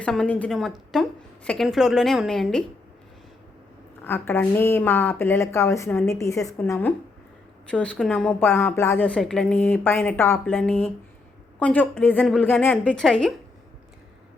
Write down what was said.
సంబంధించిన మొత్తం సెకండ్ ఫ్లోర్లోనే ఉన్నాయండి. అక్కడ అన్నీ మా పిల్లలకు కావాల్సినవన్నీ తీసేసుకున్నాము, చూసుకున్నాము. ప్లాజో సెట్లని, పైన టాప్లని కొంచెం రీజనబుల్గానే అనిపించాయి.